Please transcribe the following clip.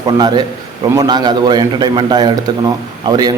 பண்ணார். ரொம்ப நாங்கள் அது ஒரு என்டர்டைன்மெண்ட்டாக எடுத்துக்கணும். அவர்.